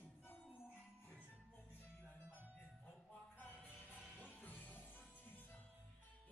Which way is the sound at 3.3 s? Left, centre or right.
Left.